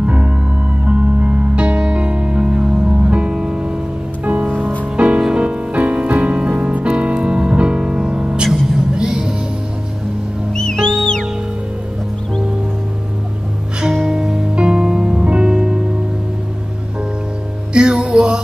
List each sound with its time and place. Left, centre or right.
0.0 s music: right
4.9 s music: right
10.5 s music: centre
14.0 s music: centre
17.7 s music: right